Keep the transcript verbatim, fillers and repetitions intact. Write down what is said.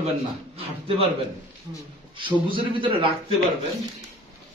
পারবেন না, হাঁটতে পারবেন, সবুজের ভিতরে রাখতে পারবেন।